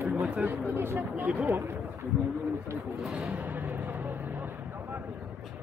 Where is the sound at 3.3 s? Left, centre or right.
Right.